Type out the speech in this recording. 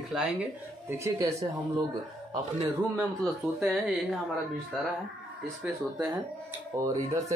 दिखलाएंगे। देखिए कैसे हम लोग अपने रूम में मतलब सोते हैं। यही हमारा बिस्तारा है, इस पे सोते हैं। और इधर से।